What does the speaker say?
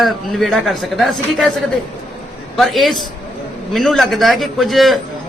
نبیڑا کر سکدا، اسیں کی کہہ سکدے؟ پر اس مینوں لگدا ہے کہ کجھ۔